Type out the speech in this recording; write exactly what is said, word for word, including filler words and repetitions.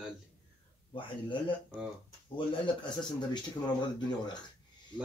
قال لي. واحد اللي قال لك؟ آه. هو اللي قال لك أساسا ده بيشتكي من أمراض الدنيا والآخرة.